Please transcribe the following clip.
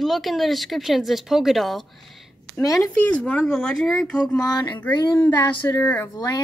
Look in the description of this Pokedoll. Manaphy is one of the legendary Pokemon and great ambassador of land.